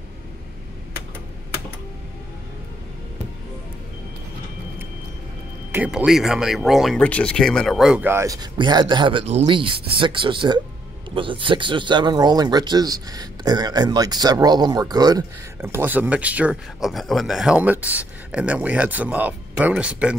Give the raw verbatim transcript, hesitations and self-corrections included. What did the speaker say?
Can't believe how many Rolling Riches came in a row, guys. We had to have at least six or seven. Was it six or seven Rolling Riches? And, and like several of them were good. And plus a mixture of when the helmets. And then we had some uh, bonus spins.